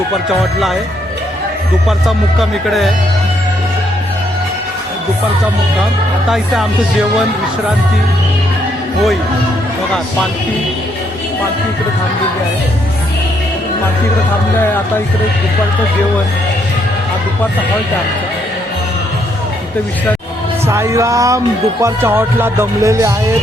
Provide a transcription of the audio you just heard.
दुपारच्या हॉटला आहे. दुपारचा मुक्काम इकडे आहे. दुपारचा मुक्काम. आता इथे आमचं जेवण, विश्रांती होईल. बघा, पालखी पालखी इकडे थांबलेली आहे. पालखी इकडे थांबली आहे. आता इकडे दुपारचं जेवण. हा दुपारचा हॉल्ट आहे आमचा. इथे विश्रांती. साईराम दुपारच्या हॉटला दमलेले आहेत.